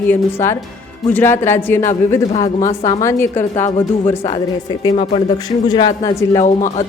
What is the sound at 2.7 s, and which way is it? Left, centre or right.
Speech, left.